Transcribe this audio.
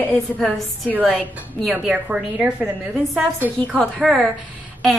Is supposed to, like, you know, be our coordinator for the move and stuff. So he called her, and